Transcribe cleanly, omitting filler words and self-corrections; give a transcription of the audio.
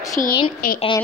a.m.